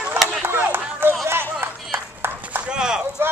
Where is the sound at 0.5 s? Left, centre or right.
Right.